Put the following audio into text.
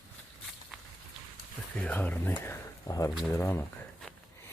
Такий гарний, гарний ранок.